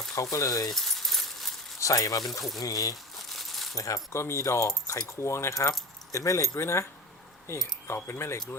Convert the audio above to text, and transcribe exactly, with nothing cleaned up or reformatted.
เขาก็เลย ใส่มาเป็นถุงอย่างนี้ นะครับ ก็มีดอกไขควงนะครับ เป็นแม่เหล็กด้วยนะ นี่ดอกเป็นแม่เหล็กด้วย